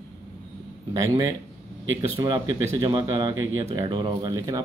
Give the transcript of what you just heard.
Bank में एक customer आपके पैसे जमा करा के गया तो ऐड हो रहा होगा, लेकिन आप।